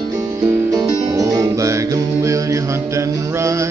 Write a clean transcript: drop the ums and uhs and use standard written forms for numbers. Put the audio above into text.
Old Bagum, will you hunt and ride?